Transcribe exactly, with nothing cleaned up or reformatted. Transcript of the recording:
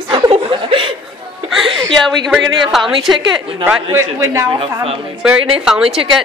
Yeah, we, we're gonna get a family ticket. We're now right? We're, we're now a family. We're gonna get a family ticket.